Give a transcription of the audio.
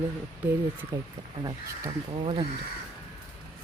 ഉപ്പേരി വെച്ച് കഴിക്കുക. അതാ ഇഷ്ടം പോലെ ഉണ്ട്.